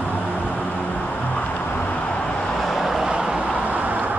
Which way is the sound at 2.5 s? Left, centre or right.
Centre.